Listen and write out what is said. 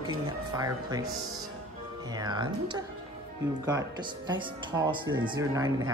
Fireplace, and you've got just nice tall ceilings. These are 9.5.